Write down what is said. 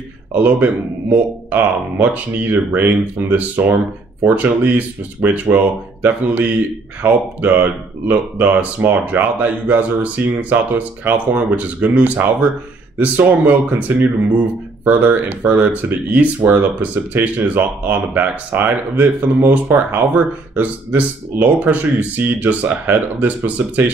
A little bit more much needed rain from this storm, fortunately, which will definitely help the small drought that you guys are receiving in Southwest California, which is good news. However, this storm will continue to move further and further to the east, where the precipitation is on the back side of it for the most part. However, there's this low pressure you see just ahead of this precipitation.